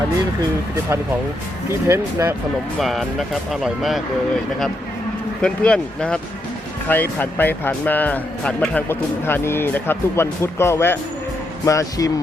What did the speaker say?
อันนี้ก็คือผลิตภัณฑ์ของพี่เพนนะขนมหวานนะครับ อร่อยมากเลยนะครับ เพื่อนๆนะครับ ใครผ่านไปผ่านมาผ่านมาทางปทุมธานีนะครับ ทุกวันพุธก็แวะ มาชิม